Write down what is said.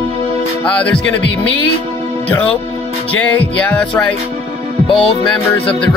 There's gonna be me, Dope, Jay, yeah, that's right, both members of the